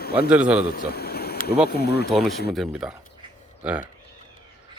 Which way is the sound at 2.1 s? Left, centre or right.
Centre.